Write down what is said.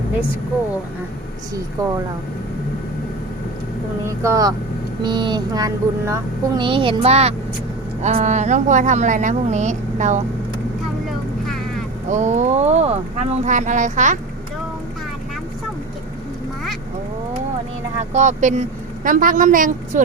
Let's go อ่ะชีโกเรา พรุ่งนี้ก็มีงานบุญเนาะพรุ่งนี้เห็นว่าน้องพลอยทำอะไรนะพรุ่งนี้เรา ทำโรงทาน โอ้ทำโรงทานอะไรคะ โรงทานน้ำส้มเกล็ดหิมะ โอ้ นี่นะคะ ก็เป็นน้ำพักน้ำแรงส่วน